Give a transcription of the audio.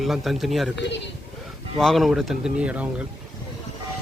எல்லாம் தனித்தனியாக இருக்குது. வாகனம் விட தனித்தனி இடங்கள்.